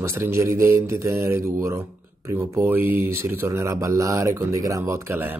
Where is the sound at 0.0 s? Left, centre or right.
Right.